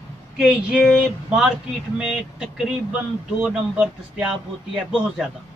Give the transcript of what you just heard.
कि ये मार्केट में तकरीबन 2 नंबर दस्तयाब होती है, बहुत ज़्यादा।